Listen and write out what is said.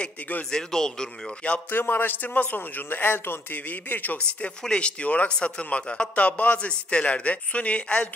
Pek de gözleri doldurmuyor. Yaptığım araştırma sonucunda Elton TV'yi birçok site Full HD olarak satılmakta. Hatta bazı sitelerde Sony Elton